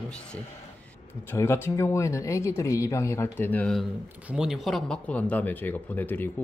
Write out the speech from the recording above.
옷이지. 저희 같은 경우에는 애기들이 입양해 갈 때는 부모님 허락 받고 난 다음에 저희가 보내드리고.